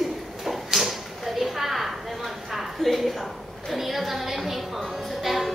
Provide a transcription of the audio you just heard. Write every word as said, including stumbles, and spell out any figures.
สวัสดีค่ะไดมอนด์ค่ะ ลีค่ะ วันนี้เราจะมาเล่นเพลงของสแตม.